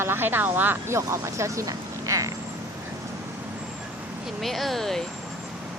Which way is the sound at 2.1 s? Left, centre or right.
Right.